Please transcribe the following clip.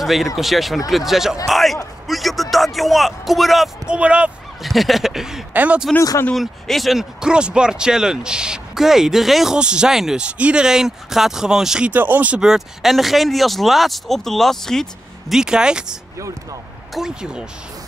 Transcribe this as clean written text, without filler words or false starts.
Een beetje de conciërge van de club. Die zei zo: "Ai, moet je op de dak, jongen. Kom eraf, kom eraf." En wat we nu gaan doen is een crossbar challenge. Oké, de regels zijn dus: iedereen gaat gewoon schieten om zijn beurt. En degene die als laatst op de lat schiet, die krijgt Jodenknal. Kontje ros.